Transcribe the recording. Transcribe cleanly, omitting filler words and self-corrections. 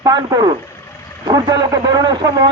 পান করুন। সূর্যালোকে বেরোনোর সময়।